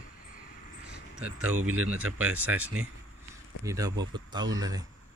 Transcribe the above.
Tak tahu bila nak capai saiz ni. Ni dah berapa tahun dah ni.